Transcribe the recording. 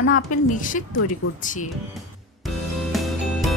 Apple milkshake তৈরি করছি।